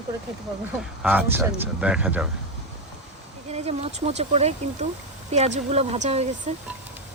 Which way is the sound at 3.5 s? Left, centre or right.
Centre.